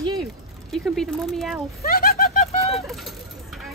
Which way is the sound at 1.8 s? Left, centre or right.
Left.